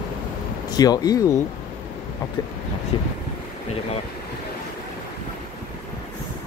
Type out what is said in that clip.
915，OK，好，谢谢，再见，拜拜。